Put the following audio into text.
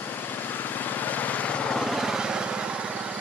(no speech)